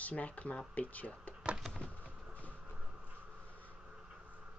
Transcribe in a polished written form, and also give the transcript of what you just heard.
Smack my bitch up.